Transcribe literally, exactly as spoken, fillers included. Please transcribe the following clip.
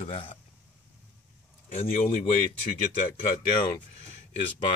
That. And the only way to get that cut down is by